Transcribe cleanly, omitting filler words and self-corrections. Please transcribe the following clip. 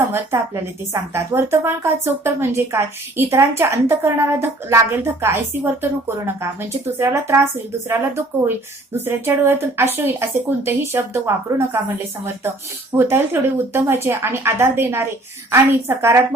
समर्थ आपल्याला ते सांगतात. वर्तमान काळ चोखटल म्हणजे काय? इतरांच्या अंतकरणाला लागेल धक्का ऐसी वर्तणूक करू नका. म्हणजे दुसऱ्याला त्रास होईल, दुसऱ्याला दुःख होईल, दुसऱ्याच्या डोळ्यातून अश्रू होईल असे कोणतेही शब्द वापरू नका म्हणले समर्थ. होता येईल तेवढे उत्तमाचे आणि आधार देणारे आणि सकारात्मक.